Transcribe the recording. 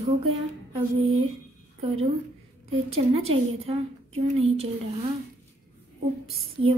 हो गया। अब ये करो तो चलना चाहिए था, क्यों नहीं चल रहा? उप्स, ये।